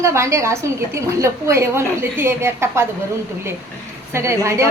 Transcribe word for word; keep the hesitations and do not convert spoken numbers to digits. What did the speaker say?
भांडे घासून घेते म्हणलं, पोहे बनवले ते बॅग टपात भरून ठेवले सगळे भांडे.